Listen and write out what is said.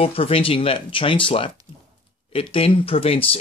Preventing that chain slap, it then prevents